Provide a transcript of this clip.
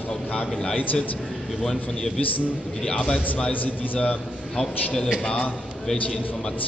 Frau K. geleitet. Wir wollen von ihr wissen, wie die Arbeitsweise dieser Hauptstelle war, welche Informationen.